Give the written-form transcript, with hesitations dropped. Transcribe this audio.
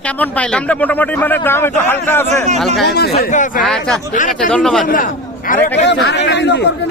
কেমন পাইলেন? দামটা মোটামুটি, মানে দাম একটু হালকা আছে। হালকা আছে। আচ্ছা, ঠিক আছে, ধন্যবাদ। আর একটা কিনছেন?